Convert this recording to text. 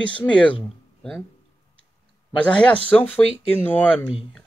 Isso mesmo, né? Mas a reação foi enorme.